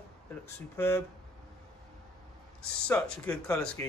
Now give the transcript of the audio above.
It looks superb. Such a good colour scheme.